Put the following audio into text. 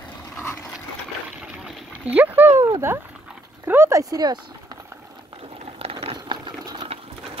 Юху, да? Круто, Сереж?